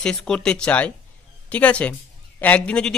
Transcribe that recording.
শেষ করতে চায়, ঠিক আছে, একদিনে যদি।